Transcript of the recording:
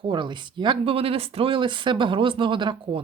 Як би вони не строїли з себе грозного дракона.